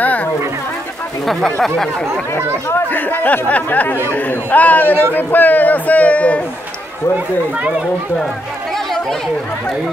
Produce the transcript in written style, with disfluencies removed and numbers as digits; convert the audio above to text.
Ah, de lo que puede, yo sé. Fuerte, y la monta. Ahí.